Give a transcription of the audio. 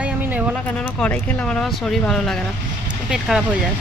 আমি নেবো না, কেননা কড়াই খেলে আমার আবার শরীর ভালো লাগে না, পেট খারাপ হয়ে যায়।